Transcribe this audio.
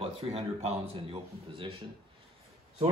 About 300 pounds in the open position. So